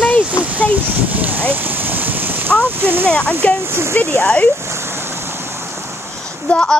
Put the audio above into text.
Amazing place, you know. After in a minute, I'm going to video the.